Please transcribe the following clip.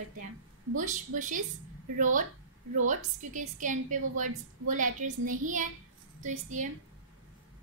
करते हैं। Bush, bushes, road, roads, क्योंकि इसके एंड पे वो वर्ड्स, वो लेटर्स नहीं है तो इसलिए।